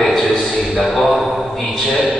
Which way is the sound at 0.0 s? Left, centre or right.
Centre.